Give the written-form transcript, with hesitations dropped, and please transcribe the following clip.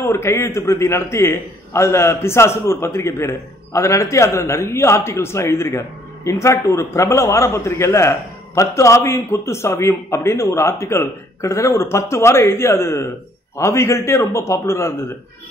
ஒரு கையெழுத்து பிரதி நடத்தி அதில் பிசாசுன்னு ஒரு பத்திரிகை பேர், அதை நடத்தி அதில் நிறைய ஆர்டிகல்ஸ்லாம் எழுதியிருக்கார். இன்ஃபேக்ட் ஒரு பிரபல வார பத்திரிகையில் 10 ஆவியும் கொத்து சாவியும் அப்படின்னு ஒரு ஆர்டிக்கல் கிட்டத்தட்ட ஒரு 10 வாரம் எழுதி அது ஆவிகள்கிட்டே ரொம்ப பாப்புலராக இருந்தது.